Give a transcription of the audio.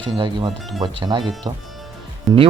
ಆಗಿ ಮತ್ತು ತುಂಬ ಚೆನ್ನಾಗಿತ್ತು. ನೀವು.